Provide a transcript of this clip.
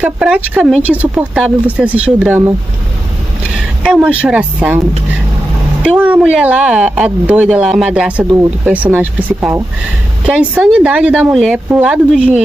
Fica praticamente insuportável você assistir o drama. É uma choração. Tem uma mulher lá, a doida lá, a madrasta do personagem principal, que a insanidade da mulher pro lado do dinheiro.